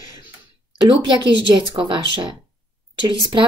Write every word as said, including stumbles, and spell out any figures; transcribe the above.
Lub jakieś dziecko wasze, czyli sprawy